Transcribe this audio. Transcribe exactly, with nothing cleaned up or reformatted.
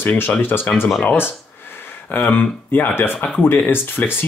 Deswegen schalte ich das Ganze mal aus. Ähm, ja, der Akku, der ist flexibel.